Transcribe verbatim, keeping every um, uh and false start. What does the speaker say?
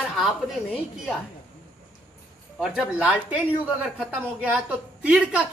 आपने नहीं किया है। और जब लालटेन युग अगर खत्म हो गया है तो तीर का।